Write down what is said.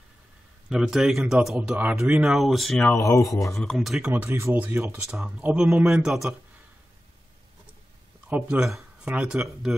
Dat betekent dat op de Arduino het signaal hoger wordt. Want er komt 3,3 volt hierop te staan. Op het moment dat er vanuit de